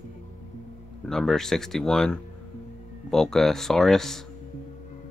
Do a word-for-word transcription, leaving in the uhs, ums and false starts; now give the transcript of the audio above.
Number sixty-one, Volcasaurus.